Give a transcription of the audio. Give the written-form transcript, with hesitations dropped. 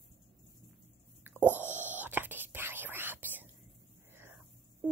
Oh, these belly rubs.